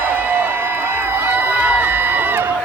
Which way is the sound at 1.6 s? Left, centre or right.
Right.